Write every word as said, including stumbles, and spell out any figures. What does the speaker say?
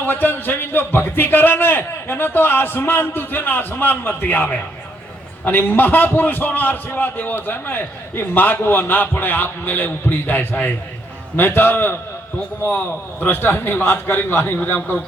વચન સેવીને જો ભક્તિ કરે ને, એને તો આસમાન તું છે ને આસમાનમાંથી આવે. અને મહાપુરુષોનો આશીર્વાદ એવો છે ને, એ માગવો ના પડે, આપ મેળે ઉપડી જાય સાહેબ. નહીતર ટૂંકમાં દ્રષ્ટાંતની વાત કરીને વાણી વિરામ કરું.